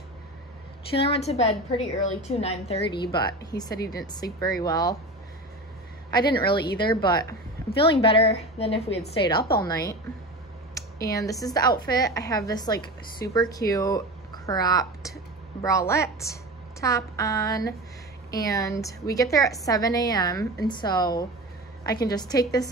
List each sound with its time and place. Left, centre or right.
0.9 s a woman's voice: left
6.0 s a woman's voice: centre